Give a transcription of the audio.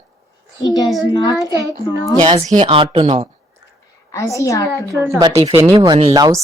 He does not yet know as he ought to know. As he ought to know. But if anyone loves